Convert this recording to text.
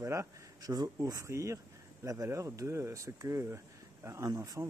Voilà, je veux offrir la valeur de ce que un enfant.